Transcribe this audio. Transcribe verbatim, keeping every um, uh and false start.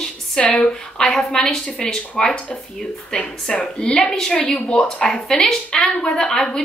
So I have managed to finish quite a few things. So let me show you what I have finished and whether I would